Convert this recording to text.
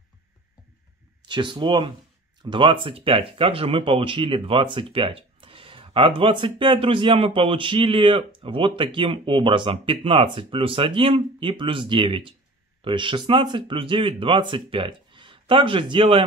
Число 25. Как же мы получили 25? А 25, друзья, мы получили вот таким образом. 15 плюс 1 и плюс 9. То есть 16 плюс 9, 25. Также сделаем.